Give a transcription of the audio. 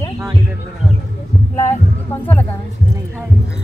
हाँ, इधर लगा। कौन सा लगाना है? नहीं।